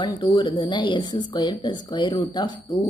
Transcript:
1 2 இருந்ததுன்னா s square plus square root of 2.